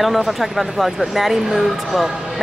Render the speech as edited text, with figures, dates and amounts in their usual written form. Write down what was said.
I don't know if I've talked about the vlogs, but Maddie moved, well,